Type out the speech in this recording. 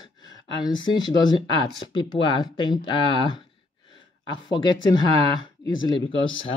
And since she doesn't act, people are forgetting her easily because